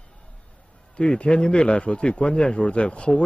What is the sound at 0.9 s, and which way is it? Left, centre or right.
Speech, left.